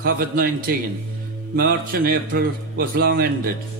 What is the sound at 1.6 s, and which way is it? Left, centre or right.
Speech, right.